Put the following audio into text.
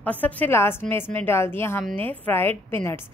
और सबसे लास्ट में इसमें डाल दिया हमने फ्राइड पीनट्स।